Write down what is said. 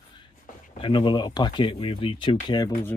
Another little packet with the two cables.